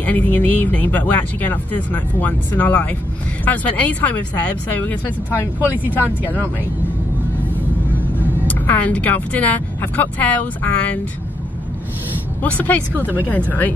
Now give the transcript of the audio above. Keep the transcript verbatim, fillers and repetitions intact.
Anything in the evening, but we're actually going out for dinner tonight for once in our life. I haven't spent any time with Seb, so we're gonna spend some time, quality time together, aren't we? And go out for dinner, have cocktails, and what's the place called that we're going tonight?